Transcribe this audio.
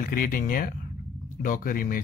Creating a Docker image.